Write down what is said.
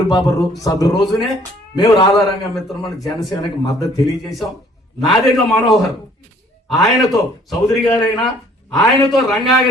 బాబు సభ రోజునే మేము రాధారంగ మిత్రమని జనసేనకు మద్దతు తెలియజేశాం. నాదెండ్ల మనోహర్ ఆయనతో చౌదరి గారైనా ఆయనతో రంగా.